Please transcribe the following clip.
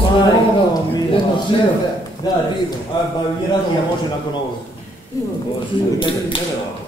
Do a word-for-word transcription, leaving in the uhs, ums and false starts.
Ovoga, jedno šefe. Da, a, ba, i rakija može nakon ovoga. Gledaj, gledaj ovako.